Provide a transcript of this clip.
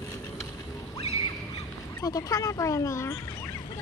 되게 편해 보이네요.